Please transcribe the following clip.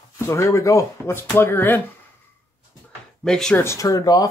So here we go. Let's plug her in. Make sure it's turned off.